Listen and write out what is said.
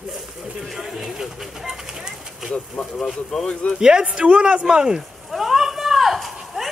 Was hat Baba gesagt? Jetzt Uhren ausmachen!